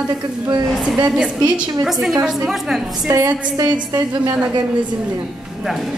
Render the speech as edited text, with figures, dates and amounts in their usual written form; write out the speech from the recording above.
Надо как бы себя обеспечивать. Просто невозможно стоять двумя ногами на земле. Да.